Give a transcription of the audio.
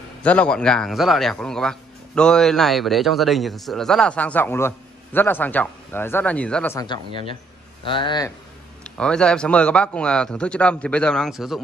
Rất là gọn gàng, rất là đẹp luôn các bác. Đôi này phải để trong gia đình thì thật sự là rất là sang trọng luôn. Rất là sang trọng. Đấy, rất là nhìn rất là sang trọng anh em nhé. Đấy. Bây giờ em sẽ mời các bác cùng thưởng thức chất âm. Thì bây giờ đang sử dụng.